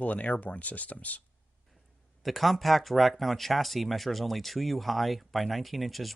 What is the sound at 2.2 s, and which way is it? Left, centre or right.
Speech, centre.